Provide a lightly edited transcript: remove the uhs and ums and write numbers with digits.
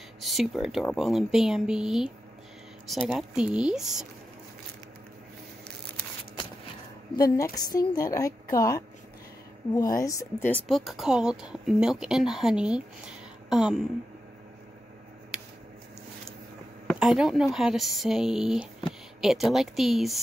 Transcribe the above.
Super adorable, and Bambi. So I got these. The next thing that I got was this book called Milk and Honey. I don't know how to say it. They're like these.